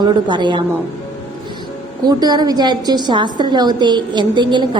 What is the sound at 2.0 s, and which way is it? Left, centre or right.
A woman's voice, centre.